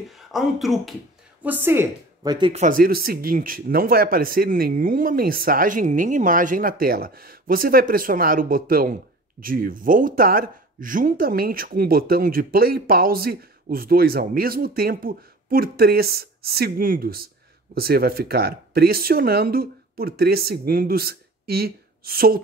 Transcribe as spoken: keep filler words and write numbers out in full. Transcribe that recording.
Há um truque. Você vai ter que fazer o seguinte, não vai aparecer nenhuma mensagem nem imagem na tela. Você vai pressionar o botão de voltar juntamente com o botão de play e pause, os dois ao mesmo tempo, por três segundos. Você vai ficar pressionando por três segundos e soltando.